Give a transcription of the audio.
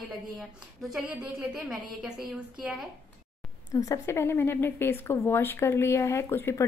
लगी हैं। तो चलिए देख लेते हैं मैंने ये कैसे यूज़ किया है। तो सबसे पहले मैंने अपने फेस को वॉश कर लिया है, कुछ भी।